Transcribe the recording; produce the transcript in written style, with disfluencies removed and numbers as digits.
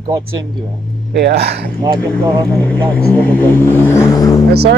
God send you. Yeah. I can go home and relax a little bit. Sorry.